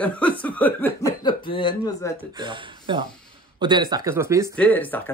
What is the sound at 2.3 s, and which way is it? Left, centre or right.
Speech, centre.